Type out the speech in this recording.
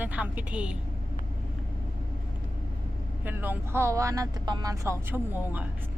ทำพิธี เป็นหลวงพ่อว่าน่าจะประมาณ2 ชั่วโมงอะ